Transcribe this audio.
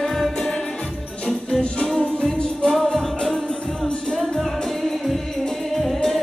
كنت اشوفك فرح عرسي وشمع.